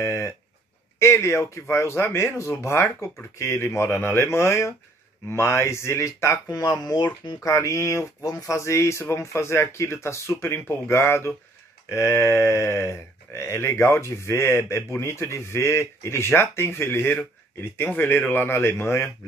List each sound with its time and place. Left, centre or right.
0.0 s a sound: left
0.9 s speech: left
6.5 s speech: left